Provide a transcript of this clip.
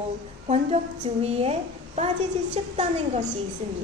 완벽주의에 빠지기 쉽다는 것이 있습니다.